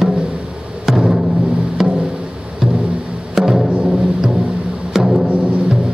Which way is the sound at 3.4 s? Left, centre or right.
Centre.